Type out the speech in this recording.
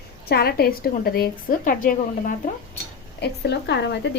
చాలా టేస్ట్గా ఉంటుంది. ఎగ్స్ కట్ చేయకుండా మాత్రం ఎగ్స్లో కారం అయితే.